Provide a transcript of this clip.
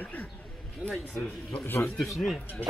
J'ai envie de te filmer.